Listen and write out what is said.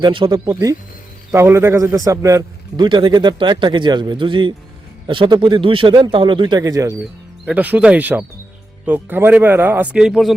দেন শতক প্রতি, তাহলে দেখা যাইতেছে আপনার 2টা থেকে 1.5টা 1টা কেজি আসবে। যদি শতক প্রতি 200 দেন তাহলে 2টা কেজি আসবে। এটা সোজা হিসাব। তো খামারি ভাইয়েরা, আজকে এই পর্যন্ত।